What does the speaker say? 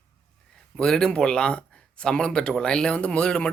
முதலீடும் போடலாம், சம்பளம் பெற்றுக்கொள்ளலாம். இல்லை வந்து முதலீடு மட்டும்.